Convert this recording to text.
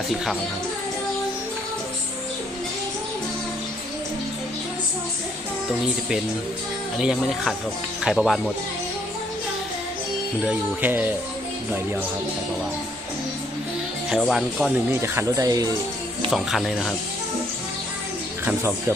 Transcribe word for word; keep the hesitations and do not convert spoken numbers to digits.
สีขาวครับ ตรงนี้จะเป็น อันนี้ยังไม่ได้ขัดครับไข่ประวานหมด มันเหลืออยู่แค่หน่อยเดียวครับไข่ประวาน ไข่ประวานก้อนหนึ่งนี่จะขัดรถได้ สองคันเลยนะครับ คันสองเกือบ